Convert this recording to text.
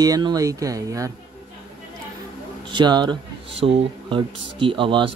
ANY क्या है यार, 400 हर्ट्ज की आवाज़।